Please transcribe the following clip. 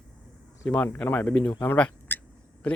พี่ม่อนกับน้องใหม่ไปบินอยู่มามันไป